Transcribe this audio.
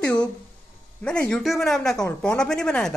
YouTube मैंने YouTube बनाया अपना अकाउंट, पौना पे नहीं बनाया था।